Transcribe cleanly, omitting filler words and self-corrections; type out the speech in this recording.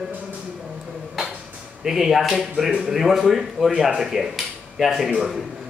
देखिए यहाँ से रिवर्स हुई और यहाँ तक ही आई, यहाँ से रिवर्स हुई।